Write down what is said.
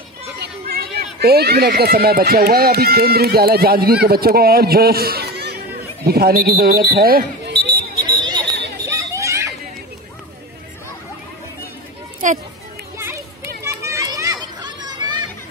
1 minute का समय बचा हुआ है। अभी केंद्रीय विद्यालय जांजगीर के बच्चों को और जोश दिखाने की जरूरत है।